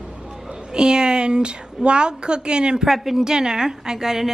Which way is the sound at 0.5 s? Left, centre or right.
Right.